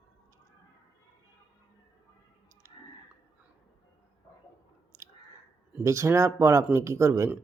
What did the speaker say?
বেছে নেওয়ার পর আপনি কি করবেন?